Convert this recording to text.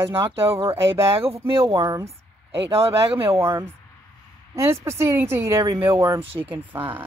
Has knocked over a bag of mealworms, $8 bag of mealworms, and is proceeding to eat every mealworm she can find.